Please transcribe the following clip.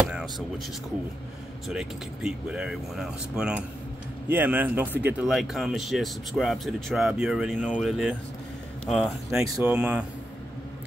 Now, so which is cool, so they can compete with everyone else. But yeah, man, don't forget to like, comment, share, subscribe to the tribe. You already know what it is. Thanks to all my